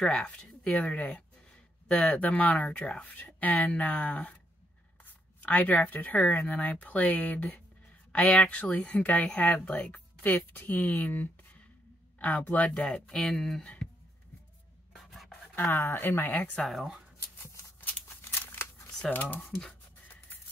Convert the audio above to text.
Draft the other day, the Monarch draft, and I drafted her, and then I played. I actually think I had like 15 Blood Debt in my exile. So.